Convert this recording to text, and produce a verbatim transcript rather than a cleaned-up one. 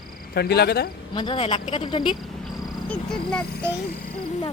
थंडी लागत आहे? म्हणतात आहे, लागते का तुला थंडी? इथून लागते, इथून.